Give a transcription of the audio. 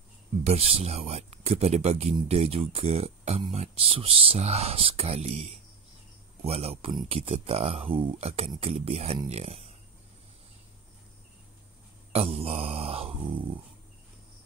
Berselawat kepada baginda juga amat susah sekali, walaupun kita tahu akan kelebihannya. Allahu.